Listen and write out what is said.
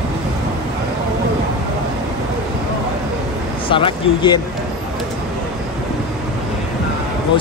Sarak Yuyen. Ngôi